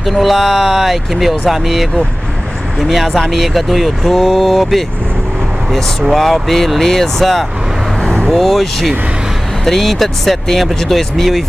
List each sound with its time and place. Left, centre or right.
0.0 s speech: centre
8.0 s vehicle: centre
8.3 s speech: centre